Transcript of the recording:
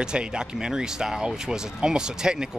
Documentary style, which was almost a technical.